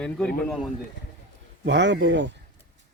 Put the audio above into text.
Enquiry பண்ணுவாங்க வந்து. வாங்க போவோம்.